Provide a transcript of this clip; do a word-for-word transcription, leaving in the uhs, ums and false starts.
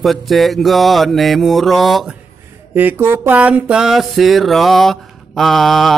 Becik nggone muruk iku pantes sira.